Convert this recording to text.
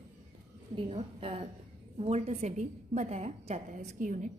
Denote volt से भी बताया जाता है इसकी यूनिट।